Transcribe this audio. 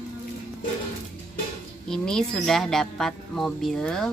Ini sudah dapat mobil.